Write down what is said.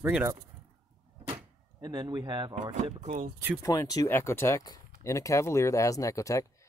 Bring it up. And then we have our typical 2.2 Ecotec in a Cavalier that has an Ecotec.